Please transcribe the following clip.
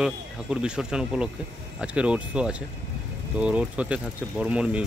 ঠাকুর বিসর্জন উপলক্ষে আজকে রোড শো আছে। তো রোড শোতে থাকছে বর্মন।